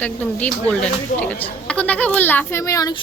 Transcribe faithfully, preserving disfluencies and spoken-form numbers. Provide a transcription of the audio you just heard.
একদম deep golden, ঠিক আছে। এখন দেখাবো লাফেমের অনেক।